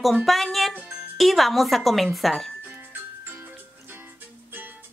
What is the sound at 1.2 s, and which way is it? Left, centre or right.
Speech, centre.